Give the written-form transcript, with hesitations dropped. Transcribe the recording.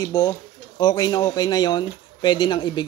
Okay na okay na yon, pwede nang ibigay.